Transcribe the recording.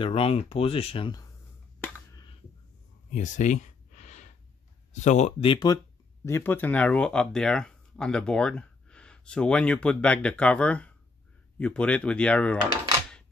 The wrong position, you see. So they put an arrow up there on the board. So when you put back the cover, you put it with the arrow up.